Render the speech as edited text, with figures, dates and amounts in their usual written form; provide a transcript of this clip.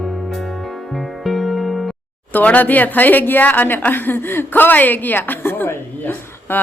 તો અડધિયા થઈ ગયા અને ખવાઈ ગયા. ખવાઈ ગયા.